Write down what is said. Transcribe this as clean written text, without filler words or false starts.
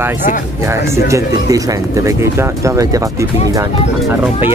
A essere gente decente, perché già avete fatto i primi danni a rompere.